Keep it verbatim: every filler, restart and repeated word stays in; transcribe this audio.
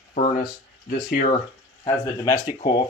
furnace. This here has the domestic coil.